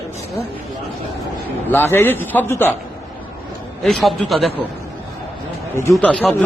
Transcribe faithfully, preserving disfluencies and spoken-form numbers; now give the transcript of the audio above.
লাশ, এই যে সব জুতা, এই সব জুতা দেখো, এই জুতা সব।